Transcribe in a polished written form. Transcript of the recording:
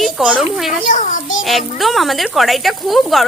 গরম হয়ে গেছে একদম, আমাদের কড়াইটা খুব গরম।